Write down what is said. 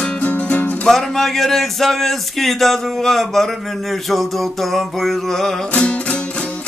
Барма герек Советский дазувгъа, барып миндик шол токътагъан поездгъа.